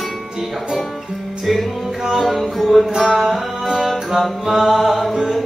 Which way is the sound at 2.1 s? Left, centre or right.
Centre.